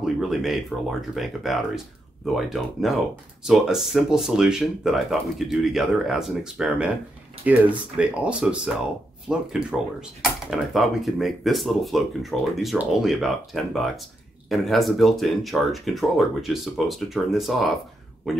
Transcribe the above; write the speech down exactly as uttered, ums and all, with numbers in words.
Really made for a larger bank of batteries, though I don't know. So a simple solution that I thought we could do together as an experiment is they also sell float controllers. And I thought we could make this little float controller. These are only about ten bucks, and it has a built-in charge controller, which is supposed to turn this off when